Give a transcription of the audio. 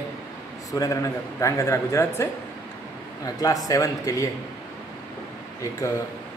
सुरेंद्रनगर ध्रांगध्रा गुजरात से क्लास 7 के लिए एक।